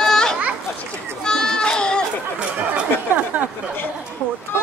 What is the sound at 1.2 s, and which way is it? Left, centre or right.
Goat, centre.